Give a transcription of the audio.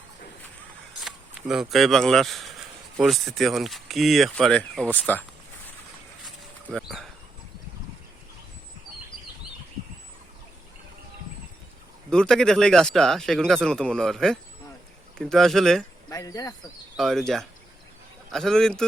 দেখো, এই বাংলার পরিস্থিতি এখন কি একবারে অবস্থা। দূর থাকি দেখলে এই গাছটা সেগুন গাছের মতো মনে হয়, হ্যাঁ, কিন্তু আসলে রোজা আসলে কিন্তু।